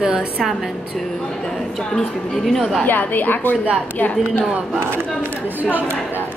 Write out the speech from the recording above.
The salmon to the Japanese people. Did you know that? Yeah, they before that, they didn't know about the sushi like that.